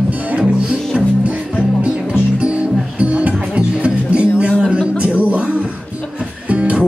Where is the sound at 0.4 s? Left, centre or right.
Right.